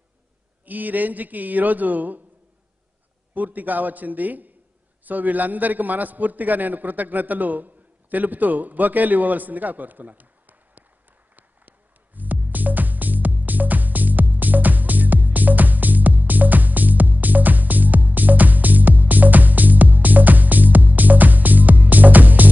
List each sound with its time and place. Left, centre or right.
0.7 s a man's voice: right
3.3 s a man's voice: right
12.2 s music: right